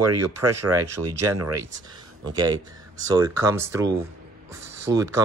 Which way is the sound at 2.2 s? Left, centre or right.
Centre.